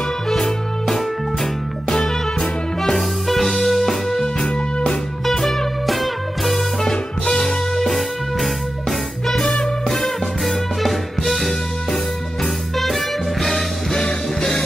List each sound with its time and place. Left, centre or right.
0.3 s music: centre
2.8 s music: centre
4.4 s music: centre
5.2 s music: centre
6.8 s music: centre
7.7 s music: centre
9.4 s music: centre
10.4 s music: centre
12.7 s music: centre
13.9 s music: centre